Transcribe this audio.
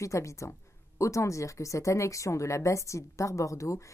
Habitants. Autant dire que cette annexion de la Bastide par Bordeaux